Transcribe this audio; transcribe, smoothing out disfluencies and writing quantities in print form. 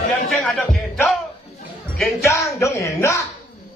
Yang sing ada kéto, kencang dong enak.